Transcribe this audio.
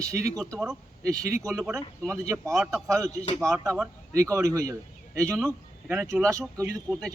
সিঁড়ি করতে পারো। এই সিঁড়ি করলে পরে তোমাদের যে পাওয়ারটা ক্ষয় হচ্ছে সেই পাওয়ারটা আবার রিকভারি হয়ে যাবে। এই জন্য এখানে চলে আসো কেউ যদি করতে।